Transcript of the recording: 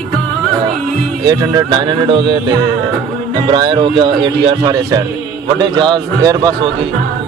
800، 900 ہو گئے تے ایمبرائر ہو گیا، ATR، سارے سائیڈ تے۔ وڈے جہاز، ایئر بس ہو گئی۔